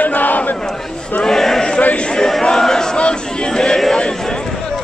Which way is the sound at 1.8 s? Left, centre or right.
Left.